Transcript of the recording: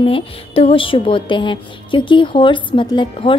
में तो वो शुभ होते हैं, क्योंकि हॉर्स